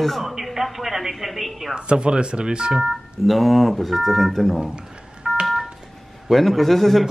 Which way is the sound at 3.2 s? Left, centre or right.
Centre.